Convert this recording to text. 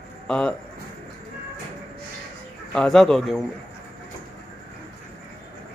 आज़ाद हो गया हूँ मैं।